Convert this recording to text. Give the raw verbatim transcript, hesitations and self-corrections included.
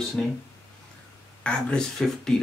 उसने average fifty.